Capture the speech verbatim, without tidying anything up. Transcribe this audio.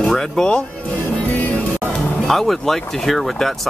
Red Bull? I would like to hear what that